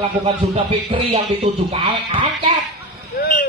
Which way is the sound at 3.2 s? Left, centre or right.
Left.